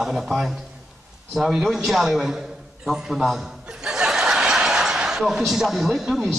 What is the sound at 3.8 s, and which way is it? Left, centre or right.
Chuckle, centre.